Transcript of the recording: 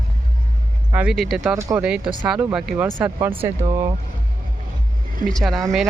આવી રીતે તડકો રહે તો સારું, બાકી વરસાદ પડશે તો બિચારા મેરા.